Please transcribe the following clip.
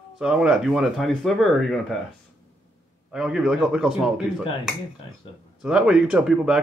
So I want to. Do you want a tiny sliver or are you going to pass? I'll give you, look how small the piece looks. Tiny, yeah, tiny sliver. So that way you can tell people back.